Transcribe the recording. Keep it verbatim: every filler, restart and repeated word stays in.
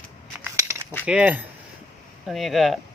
โอเค อันนี้ก็